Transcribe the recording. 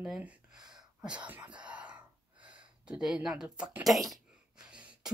And then I was like, oh my god, today is not the fucking day.